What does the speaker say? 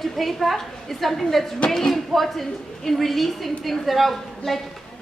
To paper is something that's really important in releasing things that are like.